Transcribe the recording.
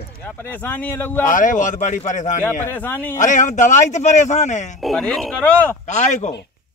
क्या परेशानी है लउआ? अरे बहुत बड़ी परेशानी है। क्या परेशानी है? अरे हम दवाई से परेशान हैं। परहेज करो। काय को?